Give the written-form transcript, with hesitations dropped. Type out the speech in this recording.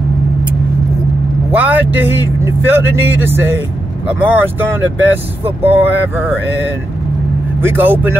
Why did he feel the need to say Lamar is throwing the best football ever and we can open